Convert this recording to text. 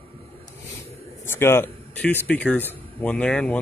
It's got two speakers, one there and one